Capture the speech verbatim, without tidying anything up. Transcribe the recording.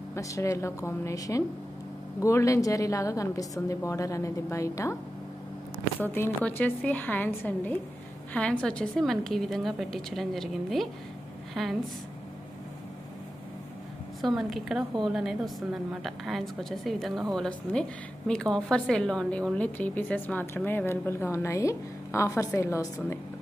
Mustard yellow combination, golden zari లాగా కనిపిస్తుంది border అనేది బయట. సో దీనికి వచ్చేసి హ్యాండ్స్ అండి. హ్యాండ్స్ వచ్చేసి మనకి ఈ విధంగా పెట్టించడం జరిగింది హ్యాండ్స్. సో మనకి ఇక్కడ హోల్ అనేది వస్తుందన్నమాట. హ్యాండ్స్కి వచ్చేసి ఈ విధంగా హోల్ వస్తుంది. మీకు ఆఫర్ సేల్లో అండి, only three pieces మాత్రమే అవైలబుల్గా ఉన్నాయి. ఆఫర్ సేల్లో వస్తుంది.